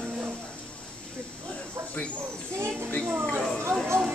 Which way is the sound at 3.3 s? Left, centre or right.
Centre.